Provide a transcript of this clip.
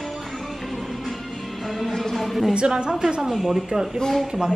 빗질한 상태에서 한번 머릿결 이렇게.